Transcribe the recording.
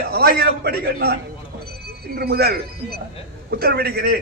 1000 படிகள் நான் இன்று முதல் உத்தரவிடுகிறேன்.